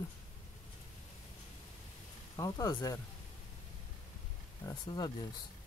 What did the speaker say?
O carro tá zero. Graças a Deus.